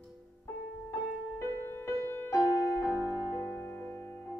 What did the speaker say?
(no speech)